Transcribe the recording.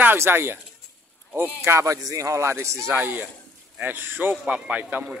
Tchau, Isaías. Ô caba desenrolado esse Isaías. É show, papai. Tamo